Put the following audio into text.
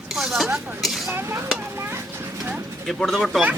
এরপর দেবো টক।